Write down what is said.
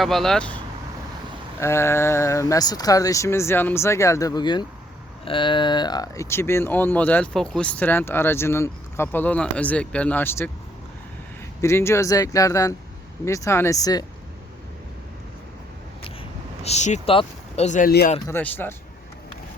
Merhabalar. Mesut kardeşimiz yanımıza geldi bugün. 2010 model Focus Trend aracının kapalı olan özelliklerini açtık. Birinci özelliklerden bir tanesi Shift Up özelliği arkadaşlar.